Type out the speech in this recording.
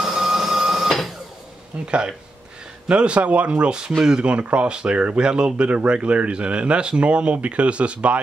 Okay. Notice that wasn't real smooth going across there. We had a little bit of irregularities in it, and that's normal because this